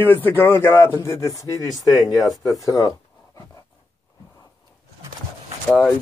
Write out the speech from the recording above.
Was the girl got up and did the Swedish thing. Yes, that's her.